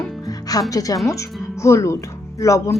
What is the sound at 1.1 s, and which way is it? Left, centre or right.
Speech, left.